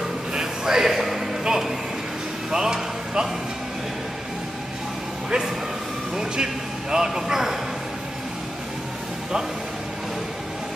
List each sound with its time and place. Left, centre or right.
0.3 s a sound: centre
1.4 s music: centre
6.1 s a man's voice: centre